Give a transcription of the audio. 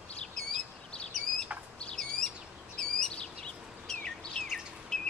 (no speech)